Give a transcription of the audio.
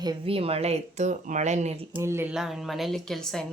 Heavy ಮಳೆ ಇತ್ತು, ಮಳೆ ನಿಲ್ಲಿಲ್ಲ. ಆ್ಯಂಡ್ ಮನೇಲಿ ಕೆಲಸ.